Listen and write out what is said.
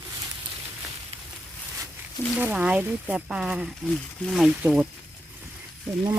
มันบ่หลายด้วยแต่ปลาอันหน่อไม้โจด เป็นหน่อไ